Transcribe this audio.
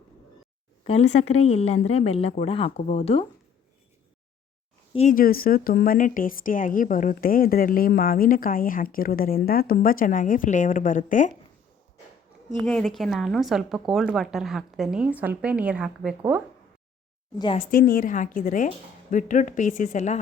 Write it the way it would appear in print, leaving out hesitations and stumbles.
ಕಲ್ಲು ಸಕ್ಕರೆ ಇಲ್ಲಾಂದರೆ ಬೆಲ್ಲ ಕೂಡ ಹಾಕೋಬೋದು. ಈ ಜ್ಯೂಸು ತುಂಬಾ ಟೇಸ್ಟಿಯಾಗಿ ಬರುತ್ತೆ. ಇದರಲ್ಲಿ ಮಾವಿನಕಾಯಿ ಹಾಕಿರುವುದರಿಂದ ತುಂಬ ಚೆನ್ನಾಗಿ ಫ್ಲೇವರ್ ಬರುತ್ತೆ. ಈಗ ಇದಕ್ಕೆ ನಾನು ಸ್ವಲ್ಪ ಕೋಲ್ಡ್ ವಾಟರ್ ಹಾಕ್ತೀನಿ. ಸ್ವಲ್ಪ ನೀರು ಹಾಕಬೇಕು. ಜಾಸ್ತಿ ನೀರು ಹಾಕಿದರೆ ಬಿಟ್ರೂಟ್ ಪೀಸಸ್ ಎಲ್ಲ.